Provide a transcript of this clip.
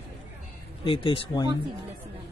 They taste wine. Seedless na.